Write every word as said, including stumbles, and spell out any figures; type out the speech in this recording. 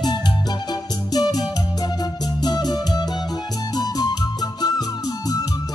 (no speech)